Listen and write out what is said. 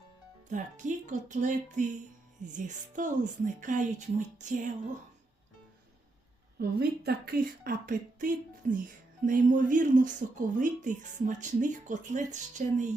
Такі котлети зі столу зникають миттєво. Ви таких апетитних, неймовірно соковитих, смачних котлет ще не